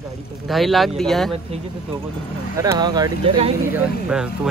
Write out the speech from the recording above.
2.5 लाख दिया है। अरे हाँ, गाड़ी तो कहीं नहीं जाए।